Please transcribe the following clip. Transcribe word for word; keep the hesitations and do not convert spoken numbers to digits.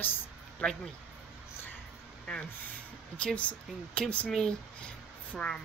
Like me. And it keeps it keeps me from.